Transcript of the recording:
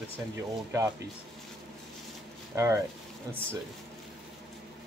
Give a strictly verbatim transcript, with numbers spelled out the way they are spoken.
To send you old copies. All right, let's see.